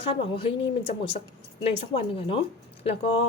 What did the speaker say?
คาดหวังว่าเฮ้ยนี่มันจะหมดสักในสักวันหนึ่งอะเนาะแล้วก็